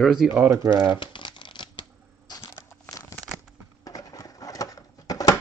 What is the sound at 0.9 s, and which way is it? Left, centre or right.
Shuffling cards, left.